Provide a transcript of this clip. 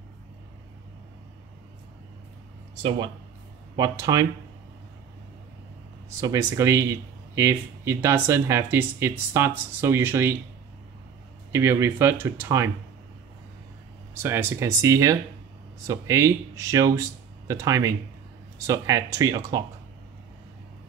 So what time? So basically, if it doesn't have this, it starts. So usually it will refer to time. So as you can see here, so A shows the timing. So at 3 o'clock.